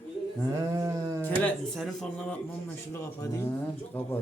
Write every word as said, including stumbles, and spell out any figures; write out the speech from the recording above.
He. Kele senin falına bakmam ben şunu kapatayım. He, kapat.